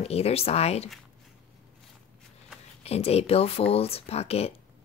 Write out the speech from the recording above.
Either side, and a billfold pocket.